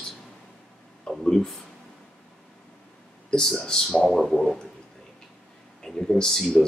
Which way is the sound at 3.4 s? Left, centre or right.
Centre.